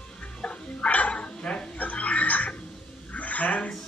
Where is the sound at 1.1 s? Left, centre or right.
Left.